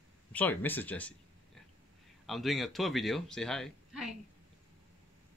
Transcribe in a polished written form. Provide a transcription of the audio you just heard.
I'm sorry, Mrs. Jessie. Yeah. I'm doing a tour video. Say hi. Hi.